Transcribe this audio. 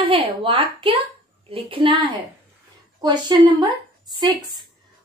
है, वाक्य लिखना है। Question number 6।